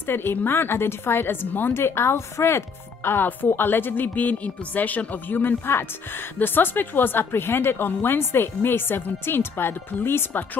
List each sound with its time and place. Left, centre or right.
0.0 s speech: left